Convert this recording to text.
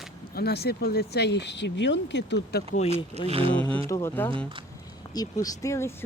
Насипали цієї щебйонки тут такої, ось того, да? І пустили.